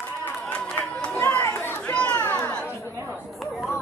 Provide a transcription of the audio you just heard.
Nice job!